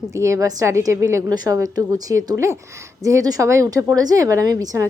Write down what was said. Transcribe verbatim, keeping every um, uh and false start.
দিয়ে এবার study table এগুলো সব একটু গুছিয়ে তুলে, যেহেতু সবাই উঠে পড়েছে, এবার আমি বিছানা।